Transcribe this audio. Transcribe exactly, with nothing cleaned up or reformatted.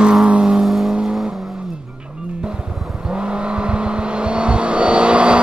(no speech)